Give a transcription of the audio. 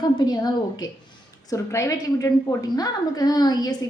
கம்பெனியாக இருந்தாலும் okay. So ஒரு ப்ரைவேட் லிமிடெட்னு போட்டிங்கன்னா நமக்கு இஎஸ்ஐ.